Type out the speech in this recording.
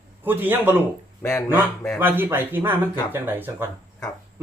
ผู้ที่ยังบ่รู้ แม่น เนาะ แม่น ว่าที่ไปที่มามันเป็นจังไดซั่นก่อน ครับ